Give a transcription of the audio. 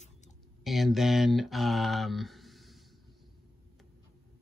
And then